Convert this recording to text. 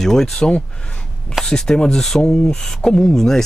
8, são sistemas de sons comuns, né?